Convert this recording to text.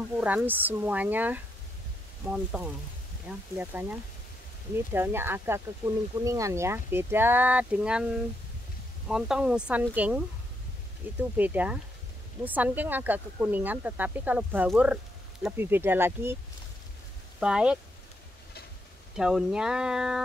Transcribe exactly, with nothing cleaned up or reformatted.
Campuran semuanya montong ya, kelihatannya ini daunnya agak kekuning-kuningan ya, beda dengan montong Musang King, itu beda. Musang King agak kekuningan, tetapi kalau bawur lebih beda lagi, baik daunnya.